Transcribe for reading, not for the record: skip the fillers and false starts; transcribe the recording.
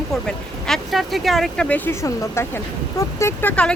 করবেন, একটার থেকে আরেকটা বেশি সুন্দর। দেখেন প্রত্যেকটা।